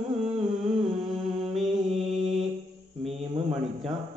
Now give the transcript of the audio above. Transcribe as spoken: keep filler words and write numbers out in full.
ഉമ്മിഹി, മീമ് മണിക്ക.